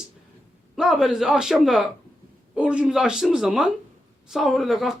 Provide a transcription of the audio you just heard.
Ne yaparız? Akşam da orucumuzu açtığımız zaman sahura da kalk.